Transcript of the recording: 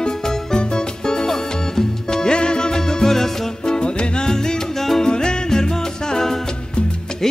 Llévame tu corazón, morena linda, morena hermosa.